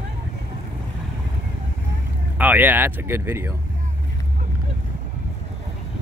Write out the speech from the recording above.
Oh yeah, that's a good video.